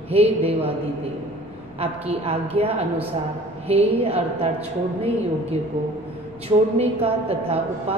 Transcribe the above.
हे देवाधिदेव, आपकी आज्ञा अनुसार हेय अर्थात छोड़ने योग्य को छोड़ने का तथा।